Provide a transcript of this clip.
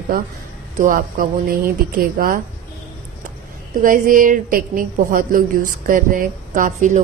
तो आपका वो नहीं दिखेगा। तो गाइस ये टेक्निक बहुत लोग यूज़ कर रहे हैं, काफ़ी लोग।